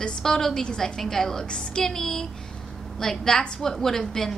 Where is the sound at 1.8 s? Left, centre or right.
Centre.